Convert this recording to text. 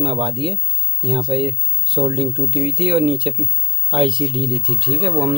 में हवा दी है। यहाँ पर ये सोल्डिंग टूटी हुई थी और नीचे आईसी ढीली थी, ठीक है, वो हमने।